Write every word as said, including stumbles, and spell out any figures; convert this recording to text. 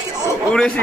嬉しい。